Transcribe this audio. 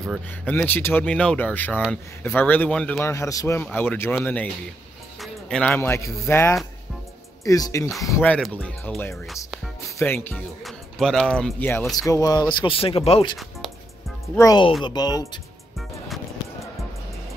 And then she told me, no, Darshaun, if I really wanted to learn how to swim, I would have joined the Navy. And I'm like, that is incredibly hilarious. Thank you. But yeah, let's go sink a boat. Roll the boat.